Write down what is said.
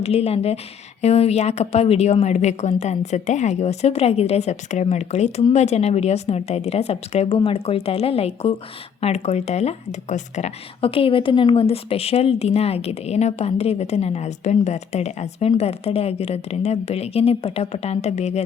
ಕೊಡಲಿಲ್ಲ ಅಂದರೆ ಅಯ್ಯೋ ಯಾಕಪ್ಪ ವಿಡಿಯೋ ಮಾಡಬೇಕು ಅಂತ ಅನಿಸುತ್ತೆ. ಹಾಗೆ ಹೊಸಬ್ರಾಗಿದ್ದರೆ ಸಬ್ಸ್ಕ್ರೈಬ್ ಮಾಡ್ಕೊಳ್ಳಿ. ತುಂಬ ಜನ ವಿಡಿಯೋಸ್ ನೋಡ್ತಾ ಇದ್ದೀರಾ, ಸಬ್ಸ್ಕ್ರೈಬು ಮಾಡ್ಕೊಳ್ತಾ ಇಲ್ಲ, ಲೈಕು ಮಾಡ್ಕೊಳ್ತಾ ಇಲ್ಲ, ಅದಕ್ಕೋಸ್ಕರ. ಓಕೆ, ಇವತ್ತು ನನಗೊಂದು ಸ್ಪೆಷಲ್ ದಿನ ಆಗಿದೆ. ಏನಪ್ಪ ಅಂದರೆ ಇವತ್ತು ನನ್ನ husband birthday. Husband birthday ಆಗಿರೋದ್ರಿಂದ ಬೆಳಗ್ಗೆನೇ ಪಟ ಪಟ ಅಂತ ಬೇಗ.